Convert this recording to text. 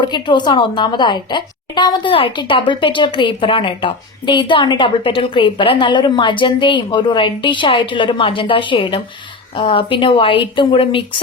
Orchid rose ആണ് ഒന്നാമതായിട്ട്. രണ്ടാമത്തതായിട്ട് double petal creeper ആണ് കേട്ടോ. ഇതാണ് double petal creeper. നല്ലൊരു മജന്തയും ഒരു റെഡിഷ് ആയിട്ടുള്ള ഒരു മജന്ത ഷെയ്ഡും പിന്നെ വൈറ്റും കൂടെ മിക്സ്.